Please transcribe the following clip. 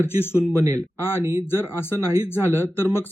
घरची सून बनेल आणि जर असं नाहीच झालं तर मग.